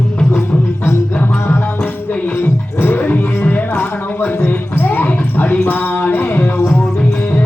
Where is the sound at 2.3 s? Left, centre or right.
Left.